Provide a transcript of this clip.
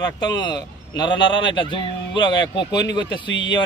రక్తం నర నరాన ఇట్లా జూర కొన్ని కొత్తే సుయ్య.